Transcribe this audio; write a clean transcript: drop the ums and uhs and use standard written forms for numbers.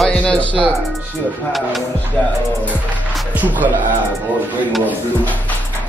Biting that shit. She a pie one. She got two color eyes, one gray, one blue.